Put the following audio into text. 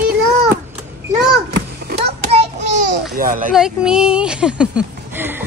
Look, look, look like me. Yeah, like me.